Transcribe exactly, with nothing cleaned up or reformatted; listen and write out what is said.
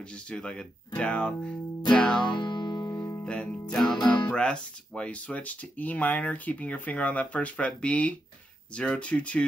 Just do like a down, down, then down, up, rest while you switch to E minor, keeping your finger on that first fret B, zero, two, two.